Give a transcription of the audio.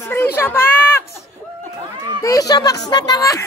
Trisha Box! Trisha Box na tanga!